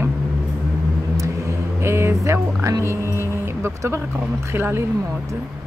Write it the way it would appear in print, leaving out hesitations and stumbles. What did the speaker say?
זהו, אני באוקטובר הקרוב מתחילה ללמוד.